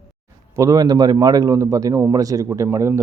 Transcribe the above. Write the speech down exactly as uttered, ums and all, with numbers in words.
பொதுவாக இந்த மாதிரி மாடுகள் வந்து பார்த்திங்கன்னா உம்பளச்சேரி குட்டை மாடுகள் இந்த.